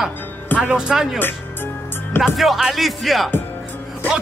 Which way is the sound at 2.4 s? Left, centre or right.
Centre.